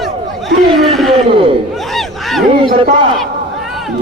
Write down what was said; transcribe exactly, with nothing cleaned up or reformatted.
మీ జత.